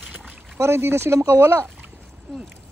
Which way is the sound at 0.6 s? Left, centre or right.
Right.